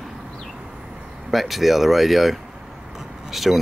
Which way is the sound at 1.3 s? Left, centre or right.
Centre.